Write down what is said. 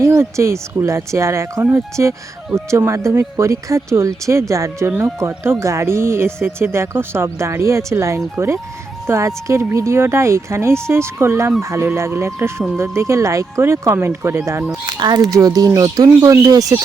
হচ্ছে স্কুল আছে। আর এখন হচ্ছে উচ্চ মাধ্যমিক পরীক্ষা চলছে, যার জন্য কত গাড়ি এসেছে দেখো, সব দাঁড়িয়ে আছে লাইন করে। তো আজকের ভিডিওটা এখানেই শেষ করলাম। ভালো লাগলে একটা সুন্দর দেখে লাইক করে কমেন্ট করে দাও। আর যদি নতুন বন্ধু এসে